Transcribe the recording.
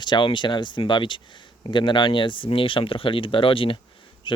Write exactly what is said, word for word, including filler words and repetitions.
Chciało mi się nawet z tym bawić. Generalnie zmniejszam trochę liczbę rodzin,